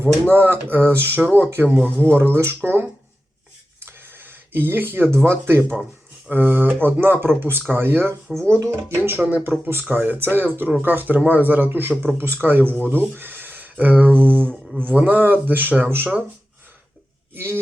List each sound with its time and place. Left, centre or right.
0.3 s speech: right
3.8 s a sound: right
5.1 s speech: right
5.7 s a sound: centre
6.3 s speech: right
8.3 s speech: centre
8.5 s speech: right
17.3 s a man's voice: right